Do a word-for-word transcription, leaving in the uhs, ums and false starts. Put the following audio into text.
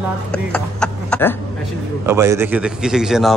है? अब भाई देखिए देखिए किसी किसी नाम।